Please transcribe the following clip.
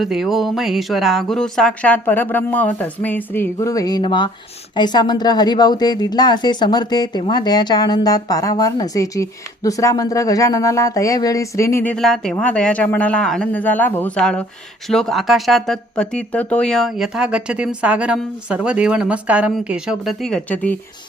देवो महेश्वरा, गुरु साक्षात परब्रह्म तस्मै श्री गुरुवे नमः. ऐसा मंत्र हरिभाऊ ते दिदला असे समर्थे, तेव्हा दयाच्या आनंदात पारावार नसेची. दुसरा मंत्र गजाननाला तयावेळी श्रीनी दिदला, तेव्हा दयाच्या मनाला आनंद झाला बहुसाळ. श्लोक आकाशात पतिततोय यथा गच्छतीं सागरम सर्वदेव नमस्कारम केशवप्रती गच्छती.